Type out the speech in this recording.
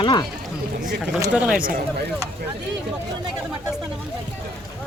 అక్కడ దొరుకుతుందా?